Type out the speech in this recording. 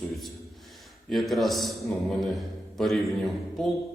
І якраз, ну, у мене по рівню пол.